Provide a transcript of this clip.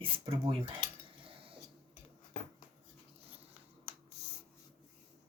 I spróbujmy.